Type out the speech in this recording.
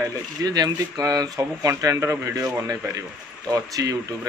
ଯିଏ ଯେମିତି ସବୁ କଣ୍ଟେଣ୍ଟର ଭିଡ଼ିଓ ବନେଇ ପାରିବ। ତ ଅଛି ୟୁଟ୍ୟୁବରେ।